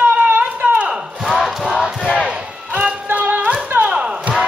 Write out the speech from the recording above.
あったらあった。